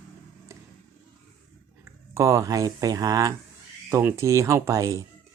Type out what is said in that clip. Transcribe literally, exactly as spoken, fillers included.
ก็ให้ไปหาตรงที่เราไป